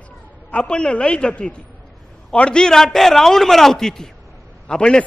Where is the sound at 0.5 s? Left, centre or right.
Centre.